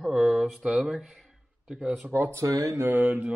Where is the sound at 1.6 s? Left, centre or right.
Centre.